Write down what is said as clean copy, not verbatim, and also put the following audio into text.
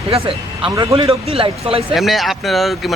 ঠিক আছে, আমরা গলির অব্দি লাইট চলাইছে। এমনি আপনারা কি?